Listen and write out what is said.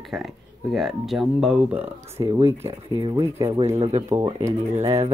Okay, we got jumbo bucks. Here we go. Here we go. We're looking for an 11.